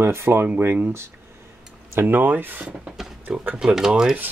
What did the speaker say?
Flying wings, a knife, got a couple of knives.